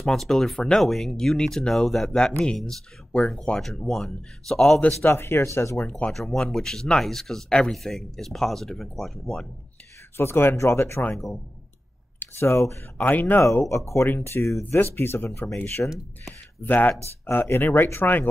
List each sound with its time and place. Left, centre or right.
0.0 s speech: centre
5.0 s speech: left
5.8 s speech: left
6.1 s speech: centre
10.1 s speech: left
12.4 s speech: left
12.9 s speech: left
13.7 s speech: left
14.6 s speech: left